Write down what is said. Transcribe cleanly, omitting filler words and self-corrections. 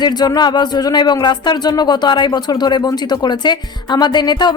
জন্য আবাস যোজনা এবং রাস্তার জন্য গত 2.5 বছর ধরে বঞ্চিত করেছে আমাদের নেতা।